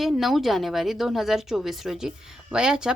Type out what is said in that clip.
9 जानेवारी 2024 रोजी वयाच्या.